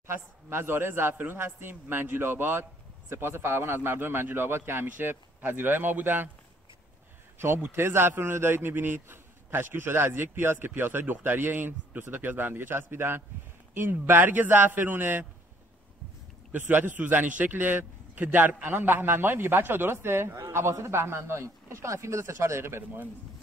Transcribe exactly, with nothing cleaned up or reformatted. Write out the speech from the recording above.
پس مزارع زعفرون هستیم، منجیل آباد. سپاس فراوان از مردم منجیل آباد که همیشه پذیرای ما بودن. شما بوته زعفرون رو دارید می‌بینید، تشکیل شده از یک پیاز که پیازهای دختری این دو سه تا پیاز به هم دیگه چسبیدن. این برگ زعفرونه به صورت سوزنی شکله که در الان بهمن ماه دیگه بچه‌ها، درسته؟ اواسط بهمن ماهیم. اشکال فیلم بذار سه چهار دقیقه بره، مهم نیست.